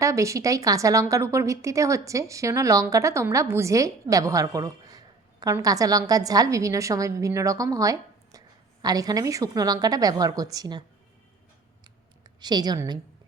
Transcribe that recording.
বেশিটাই কাঁচা লঙ্কার উপর ভিত্তিতে হচ্ছে, সেজন্য লঙ্কাটা তোমরা বুঝে ব্যবহার করো, কারণ কাঁচা লঙ্কার ঝাল বিভিন্ন সময় বিভিন্ন রকম হয়। আর এখানে আমি শুকনো লঙ্কাটা ব্যবহার করছি না, সেই জন্যই।